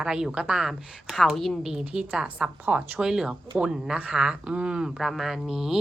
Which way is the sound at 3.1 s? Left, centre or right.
Centre.